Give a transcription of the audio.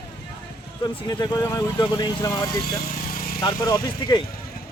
তো আমি সিগনেচার করে আমার উইথড্র করে নিয়েছিলাম আমার কেসটা। তারপরে অফিস থেকেই।